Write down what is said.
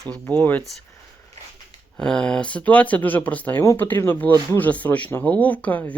Службовець. Ситуація дуже проста. Йому потрібна була дуже срочна головка.